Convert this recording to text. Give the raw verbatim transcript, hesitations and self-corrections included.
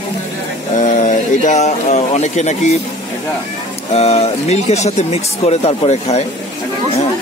এটা অনেকে নাকি মিল্কের সাথে মিক্স করে তারপরে খায়। হ্যাঁ।